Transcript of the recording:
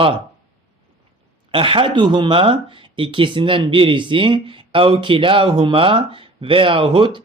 Ahaduhuma ikisinden birisi, ev kilahuma veyahut.